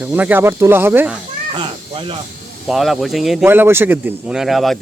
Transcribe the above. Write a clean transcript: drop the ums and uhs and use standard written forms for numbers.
ওনাকে আবার তোলা হবে। হ্যাঁ, পয়লা বৈশাখের পয়লা বৈশাখের দিন ওনারা আবার।